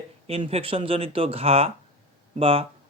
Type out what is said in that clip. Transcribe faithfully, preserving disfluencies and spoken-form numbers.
ইনফেকশনজনিত ঘা বা।